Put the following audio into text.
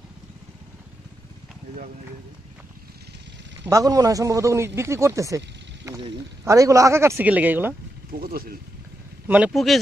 বাগুন মনে হয় সম্ভবত উনি বিক্রি করতেছে। আর এগুলো আগা কাটছে কি লেগে এগুলো? মানে পুকে।